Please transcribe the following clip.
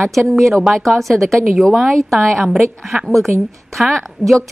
ចិនមានឧបាយកលសេដ្ឋកិច្ចនយោបាយ តែអាមេរិកហាក់មើលឃើញថាយក។